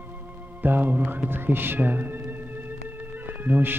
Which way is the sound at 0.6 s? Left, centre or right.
Right.